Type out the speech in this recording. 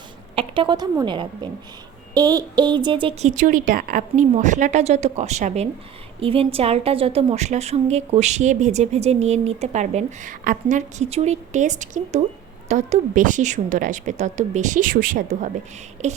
একটা কথা মনে রাখবেন, এই যে খিচুড়িটা আপনি মশলাটা যত কষাবেন, ইভেন চালটা যত মশলার সঙ্গে কষিয়ে ভেজে ভেজে নিয়ে নিতে পারবেন, আপনার খিচুড়ির টেস্ট কিন্তু তত বেশি সুন্দর আসবে, তত বেশি সুস্বাদু হবে।